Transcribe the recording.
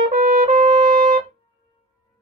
(no speech)